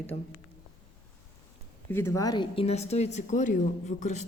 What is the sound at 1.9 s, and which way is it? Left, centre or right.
Speech, centre.